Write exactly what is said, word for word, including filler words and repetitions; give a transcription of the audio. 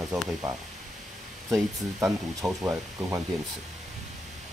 的时候，可以把这一支单独抽出来更换电池。